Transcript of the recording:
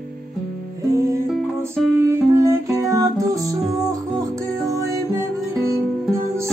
Es posible que a tus ojos que hoy me brindan.